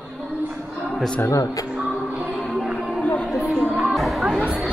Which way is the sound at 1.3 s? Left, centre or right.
Left.